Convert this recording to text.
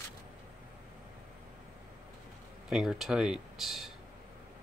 Finger tight.